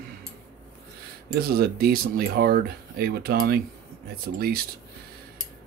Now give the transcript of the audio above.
This is a decently hard Aiiwatani. It's at least